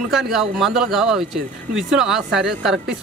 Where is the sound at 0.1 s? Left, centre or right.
Centre.